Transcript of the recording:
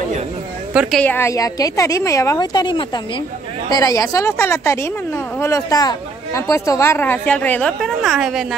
Porque aquí hay tarima y abajo hay tarima también. Pero allá solo está la tarima, no solo está, han puesto barras hacia alrededor, pero no se ve nada.